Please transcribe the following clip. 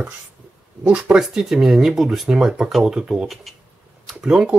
Уж простите меня, не буду снимать пока вот эту вот пленку.